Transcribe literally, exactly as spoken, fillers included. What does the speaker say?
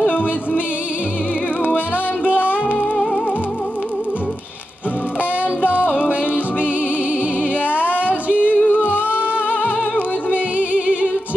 With me when I'm glad, and always be as you are with me.